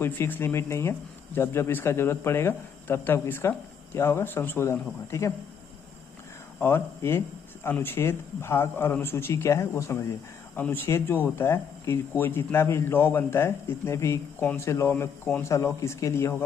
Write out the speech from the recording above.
कोई fix limit नहीं है, जब जब इसका जरूरत पड़ेगा तब तक इसका क्या होगा, संशोधन होगा, ठीक है। और ये अनुच्छेद, भाग और अनुसूची क्या है वो समझिए। अनुच्छेद जो होता है कि कोई जितना भी लॉ बनता है, जितने भी कौन से लॉ में कौन सा लॉ किसके लिए होगा।